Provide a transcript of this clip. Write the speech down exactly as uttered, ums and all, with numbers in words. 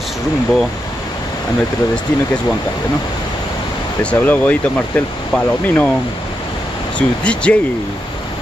Rumbo a nuestro destino, que es Huancayo, ¿no? Les habló Goyito Martel Palomino, su D J.